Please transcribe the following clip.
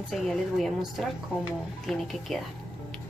Enseguida les voy a mostrar cómo tiene que quedar.